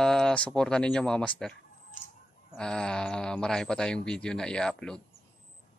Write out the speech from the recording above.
Suporta ninyo mga master. Marami pa tayong video na i-upload.